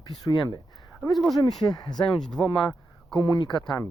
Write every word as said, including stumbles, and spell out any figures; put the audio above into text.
Wpisujemy. A więc możemy się zająć dwoma komunikatami.